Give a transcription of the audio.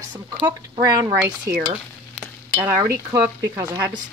Some cooked brown rice here that I already cooked because I had to